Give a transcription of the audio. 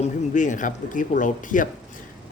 ที่มันวิ่งอะครับ เมื่อกี้พวกเราเทียบ